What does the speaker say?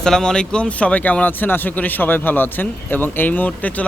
আসসালামু আলাইকুম, সবাই কেমন আছেন? আশা করি সবাই ভালো আছেন। এবং এই মুহূর্তে চলে